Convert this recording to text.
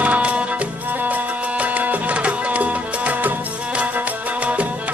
(no speech)